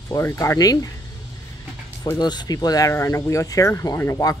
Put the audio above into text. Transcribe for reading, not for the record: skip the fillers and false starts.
For gardening, for those people that are in a wheelchair or in a walker.